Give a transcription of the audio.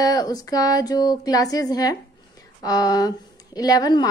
उसका जो क्लासेस है 11।